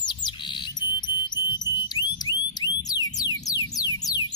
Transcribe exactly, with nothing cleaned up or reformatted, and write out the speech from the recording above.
(no speech)